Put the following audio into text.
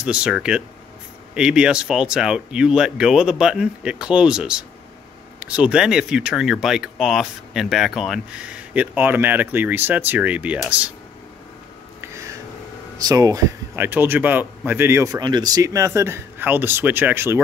The circuit, ABS faults out, you let go of the button, it closes. So then if you turn your bike off and back on, it automatically resets your ABS. So I told you about my video for under the seat method, how the switch actually works.